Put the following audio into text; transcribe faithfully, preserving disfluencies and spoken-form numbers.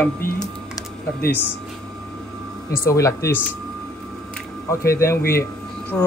Be like this. Install it like this. Okay, then we.